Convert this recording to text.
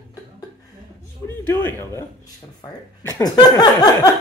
What are you doing, Elda? She's gonna fart.